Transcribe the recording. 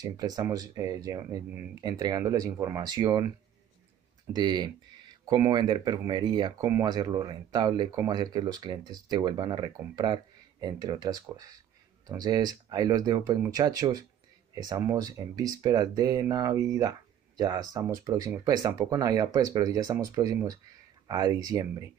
Siempre estamos entregándoles información de cómo vender perfumería, cómo hacerlo rentable, cómo hacer que los clientes te vuelvan a recomprar, entre otras cosas. Entonces ahí los dejo pues, muchachos. Estamos en vísperas de Navidad. Ya estamos próximos, pues tampoco Navidad pues, pero sí ya estamos próximos a diciembre.